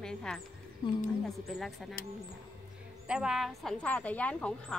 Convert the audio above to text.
แม่นค่ะ มันก็สิเป็นลักษณะนี้แหละ แต่ว่าสัญชาตญาณของเขา